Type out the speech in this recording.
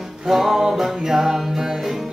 เพราะบางอย่างไม่